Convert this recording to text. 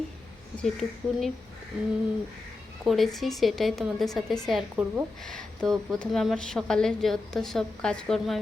যেটুকুনি করেছি সেটাই তোমাদের সাথে শেয়ার করব। তো প্রথমে আমার সকালের যত সব কাজকর্ম।